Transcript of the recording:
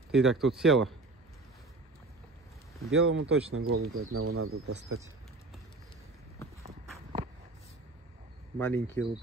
Ты так тут села. Белому точно голубя одного надо достать. Маленький.